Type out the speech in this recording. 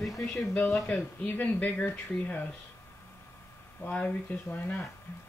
I think we should build like an even bigger tree house. Why? Because why not?